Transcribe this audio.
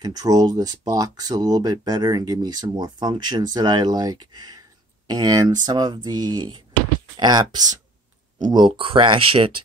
control this box a little bit better and give me some more functions that I like. And some of the apps will crash it.